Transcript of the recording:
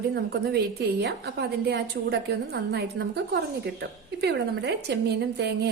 നമുക്കൊന്ന് വെയിറ്റ് ചെയ്യാം. അപ്പൊ അതിന്റെ ആ ചൂടൊക്കെ ഒന്ന് നന്നായിട്ട് നമുക്ക് കുറഞ്ഞു കിട്ടും. ഇപ്പൊ ഇവിടെ നമ്മുടെ ചെമ്മീനും തേങ്ങയും